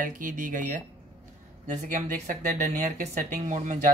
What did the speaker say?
की दी गई है। जैसे कि हम देख सकते हैं डनियर के सेटिंग मोड में जा